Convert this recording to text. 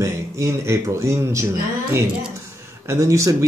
May, in April, in June, in. And then you said we